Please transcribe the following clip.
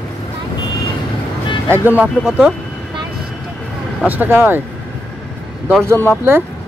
একজন মাপলে কত? 5 টাকা হয়। 10 জন মাপলে?